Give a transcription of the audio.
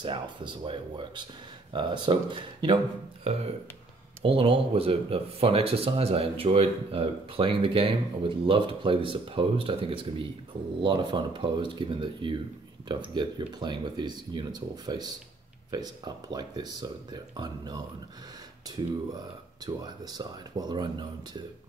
South is the way it works. So, you know, all in all, it was a fun exercise. I enjoyed playing the game. I would love to play this opposed. I think it's going to be a lot of fun opposed, given that you don't forget you're playing with these units all face up like this, so they're unknown to either side. Well, they're unknown to